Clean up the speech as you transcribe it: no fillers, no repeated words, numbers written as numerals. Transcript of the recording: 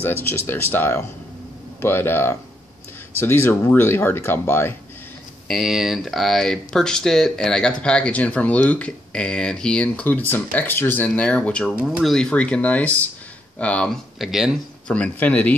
That's just their style. But so these are really hard to come by. And I purchased it, and I got the package in from Luke, and he included some extras in there, which are really freaking nice. Again, from Infinity.